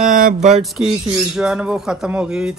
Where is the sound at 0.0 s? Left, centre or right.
Right.